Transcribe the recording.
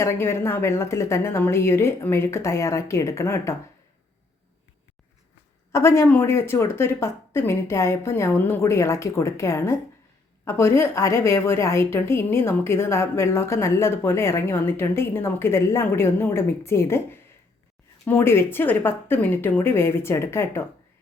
ഇറങ്ങി വരുന്ന ആ വെള്ളത്തിൽ തന്നെ നമ്മൾ ഈ ഒരു മെഴുക്ക് തയ്യാറാക്കി എടുക്കണം കേട്ടോ. അപ്പോൾ ഞാൻ മൂടി വെച്ച് കൊടുത്ത് ഒരു 10 മിനിറ്റ് ആയപ്പോൾ ഞാൻ ഒന്നും കൂടി ഇളക്കി കൊടുക്കുകയാണ്. അപ്പോൾ ഒരു അര വേവ് വരെ ആയിട്ടുണ്ട്. ഇനി നമുക്കിത് വെള്ളമൊക്കെ നല്ലതുപോലെ ഇറങ്ങി വന്നിട്ടുണ്ട്. ഇനി നമുക്കിതെല്ലാം കൂടി ഒന്നും കൂടെ മിക്സ് ചെയ്ത് മൂടി വെച്ച് ഒരു 10 മിനിറ്റും കൂടി വേവിച്ചെടുക്കാം കേട്ടോ.